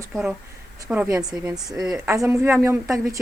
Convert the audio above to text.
sporo, sporo więcej, więc a zamówiłam ją, tak wiecie,